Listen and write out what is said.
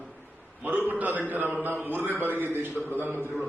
ಮರುಪಟ್ಟಾಧಿಕಾರವನ್ನ ಮೂರನೇ ಬಾರಿಗೆ ದೇಶದ ಪ್ರಧಾನಮಂತ್ರಿಗಳು.